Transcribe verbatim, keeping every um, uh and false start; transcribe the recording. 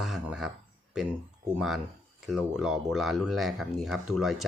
ล่างนะครับ เป็นกุมารหล่อโบราณรุ่นแรกครับนี่ครับดูรอย